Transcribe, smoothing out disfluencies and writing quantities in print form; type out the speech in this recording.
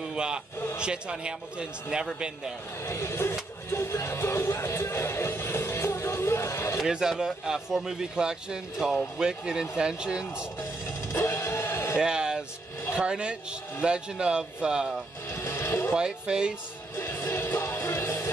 Who shits on Hamilton's never been there. Here's a four-movie collection called Wicked Intentions. It has Carnage, Legend of Whiteface,